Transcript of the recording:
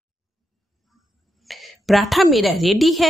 पराठा मेरा रेडी है।